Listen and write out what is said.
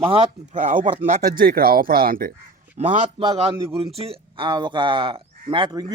అవపడుతుందా? Touch చేయి ఇక్కడ అవపడాలంటే. మహాత్మా గాంధీ గురించి ఒక మ్యాటర్.